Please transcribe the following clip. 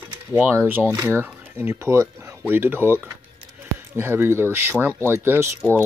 Wires on here, and you put weighted hook. You have either a shrimp like this or a